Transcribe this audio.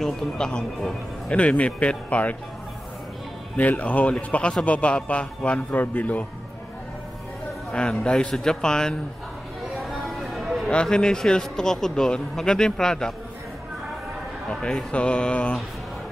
Pinupuntahan ko. Anyway, may pet park. Nailaholics. Baka sa baba pa, one floor below. Ayan, Daiso Japan. Kasi ni-sales talk ako doon. Maganda yung product. Okay, so.